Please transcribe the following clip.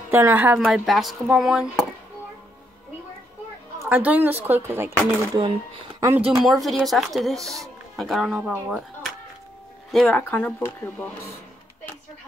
Then I have my basketball one. I'm doing this quick because like I need to do. I'm gonna do more videos after this. Like I don't know about what. David, I kind of broke your box.